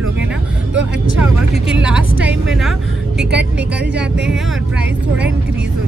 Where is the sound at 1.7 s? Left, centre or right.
Centre.